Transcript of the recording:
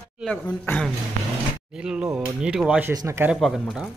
నీళ్ళలో నీట్గా వాష్ చేసిన కరివేపాకు అనమాట.